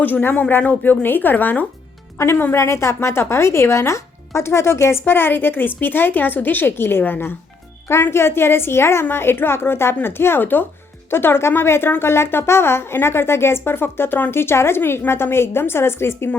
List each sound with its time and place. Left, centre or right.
0.0 s a woman's voice: left
2.1 s a woman's voice: left